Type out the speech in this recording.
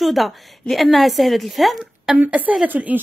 لأنها سهلة الفهم أم سهلة الإنشاء؟